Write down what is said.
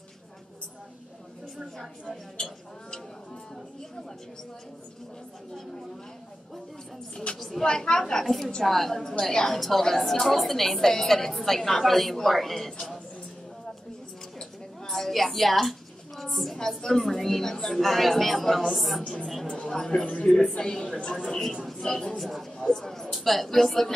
What is MCHC? Well, I have that. I forgot what he told us. He told us the name, but he said it's like not really important. Yeah. Yeah. From marine mammals. But we also